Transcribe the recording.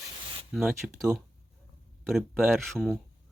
Начебто при першому.